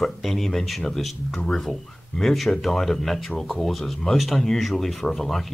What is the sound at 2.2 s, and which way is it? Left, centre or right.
A man's voice, centre.